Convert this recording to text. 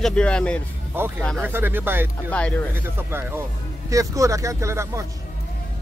Beer I made. Okay, the rest of them you buy it. I buy the rest. You get your supply. Oh, tastes good, I can't tell you that much.